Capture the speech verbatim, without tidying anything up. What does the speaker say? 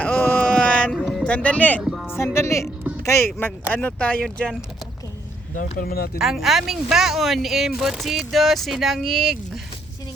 Baon. Sandali, sandali. Kay mag ano tayo dyan. Okay. Dami pa naman natin. Ang aming baon, embutido, sinangig.